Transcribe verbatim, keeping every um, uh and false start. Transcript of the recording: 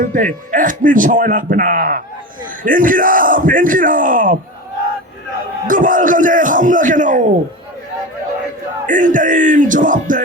ফেলতে এক মিনিট সময় লাগবে না। ইনকিলাব, ইনকিলাব! গোপালগঞ্জে হামলা কেন? ইন্টারিম জবাব দে।